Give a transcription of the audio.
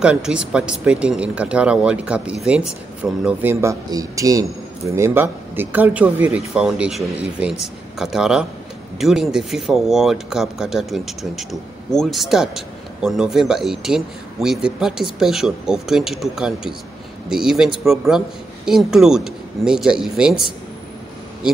Countries participating in Qatar World Cup events from November 18. Remember, the Cultural Village Foundation events Qatar during the FIFA World Cup Qatar 2022 will start on November 18 with the participation of 22 countries. The events program include major events.